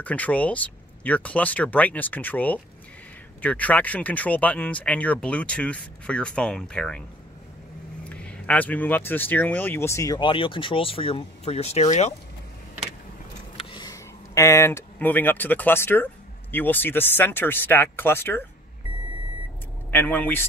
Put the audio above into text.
Controls, your cluster brightness control, your traction control buttons, and your Bluetooth for your phone pairing. As we move up to the steering wheel, you will see your audio controls for your stereo. And moving up to the cluster, you will see the center stack cluster. And when we